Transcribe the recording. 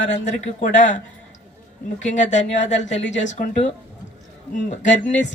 వారందరికీ కూడా ముఖ్యంగా ధన్యవాదాలు తెలియజేసుకుంటూ, గర్భిణీ.